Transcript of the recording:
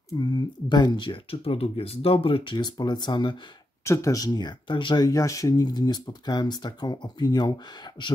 będzie, czy produkt jest dobry, czy jest polecany, czy też nie. Także ja się nigdy nie spotkałem z taką opinią, że